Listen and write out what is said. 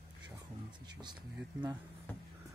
Šachovnica číslo 1.